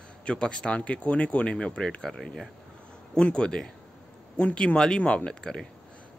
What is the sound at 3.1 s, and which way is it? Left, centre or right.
Speech, centre.